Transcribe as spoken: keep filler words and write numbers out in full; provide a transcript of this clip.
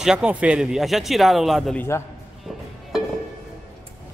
Já confere ali. Já tiraram o lado ali já.